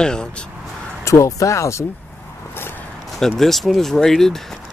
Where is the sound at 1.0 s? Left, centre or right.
Left.